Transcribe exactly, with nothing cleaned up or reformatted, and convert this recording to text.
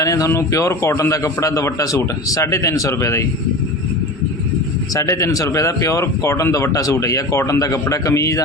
نیں تہانوں پیور کاٹن دا کپڑا، دوپٹہ سوٹ ساڈھے تن سو روپے دا جی۔ ساڈھے تن سو روپے دا پیور کاٹن دوپٹہ سوٹ ہے جی۔ کاٹن دا کپڑا قمیض دا۔